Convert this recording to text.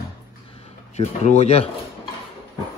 ជិតរួចហ៎។